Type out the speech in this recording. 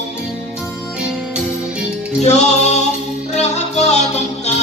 ยอมรับว่าต้องกา